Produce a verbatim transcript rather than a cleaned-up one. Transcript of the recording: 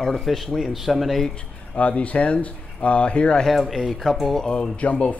Artificially inseminate uh, these hens. Uh, here I have a couple of jumbo